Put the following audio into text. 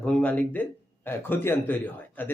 ভূমি মালিকদের খতিয়ান তৈরি হয়। তাদের।